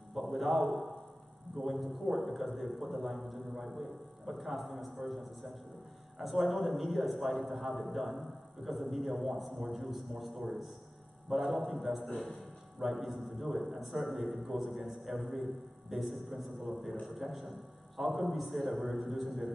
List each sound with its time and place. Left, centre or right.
0.1 s a man's voice: centre